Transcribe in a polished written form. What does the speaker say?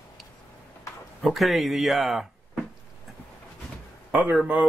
Okay, the other mode.